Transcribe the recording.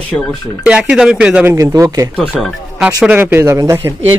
অবশ্যই একই দামে পেয়ে যাবেন কিন্তু। ওকে, 800 টাকা পেয়ে যাবেন। দেখেন এই।